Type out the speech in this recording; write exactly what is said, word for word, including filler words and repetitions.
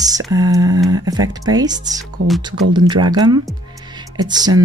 Uh, effect pastes called Golden Dragon. It's an